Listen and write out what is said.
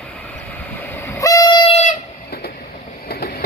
(no speech)